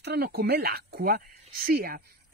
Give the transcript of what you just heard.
Come l'acqua sia